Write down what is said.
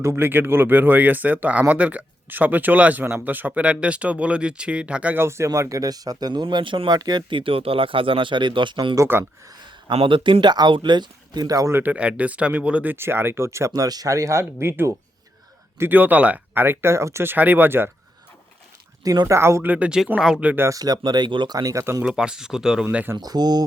ডুপ্লিকেটগুলো বের হয়ে গেছে। তো আমাদের শপে চলে আসবেন। আপনার শপের অ্যাড্রেসটাও বলে দিচ্ছি, ঢাকা গাউসিয়া মার্কেটের সাথে নূর ম্যানশন মার্কেট, তৃতীয় তলা, খাজানা শাড়ি, 10 নং দোকান। আমাদের তিনটা আউটলেটের অ্যাড্রেসটা আমি বলে দিচ্ছি। আরেকটা হচ্ছে আপনার শাড়িহাট B2 তৃতীয় তলায়, আরেকটা হচ্ছে শাড়ি বাজার। তিনোটা আউটলেটে, যে কোনো আউটলেটে আসলে আপনারা এইগুলো কানি কাতানগুলো পারচেস করতে পারবেন। দেখেন খুব।